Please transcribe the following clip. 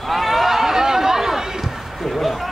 Qué bueno.